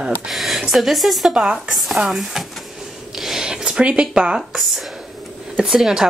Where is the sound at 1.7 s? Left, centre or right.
Centre.